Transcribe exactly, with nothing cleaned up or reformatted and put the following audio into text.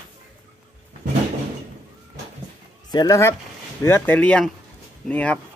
เสร็จแล้วครับเหลือแต่เรียง นี่ครับ